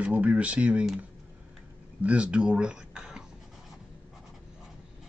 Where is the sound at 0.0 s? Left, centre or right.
Centre.